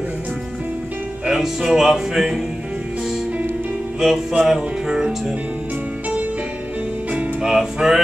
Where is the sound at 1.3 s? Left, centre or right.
Centre.